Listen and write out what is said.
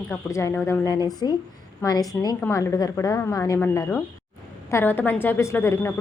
ఇంకా అప్పుడు జాయిన్ అవుదాంలే అనేసి మానేసింది. ఇంకా మా అల్లుడు గారు కూడా మానేయమన్నారు. తర్వాత మంచి ఆఫీస్లో దొరికినప్పుడు.